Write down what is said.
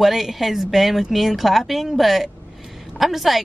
What it has been with me and clapping, but I'm just like,